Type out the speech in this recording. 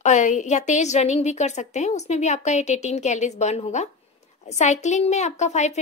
या तेज रनिंग भी कर सकते हैं, उसमें भी आपका 818 कैलोरीज बर्न होगा। साइकिलिंग में आपका 5।